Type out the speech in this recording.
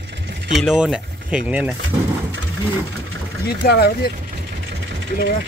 กิโลเนี่ย เข่งเนี่ยนะ ยี่เท่าไหร่วะที่ กิโลนะ